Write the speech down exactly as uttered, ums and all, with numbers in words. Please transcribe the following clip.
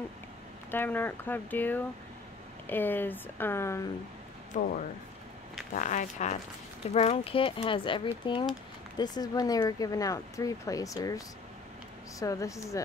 Diamond Art Club do is um, four that I've had. The round kit has everything. This is when they were giving out three placers. So this is the